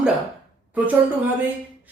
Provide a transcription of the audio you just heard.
আমরা প্রচণ্ডভাবে।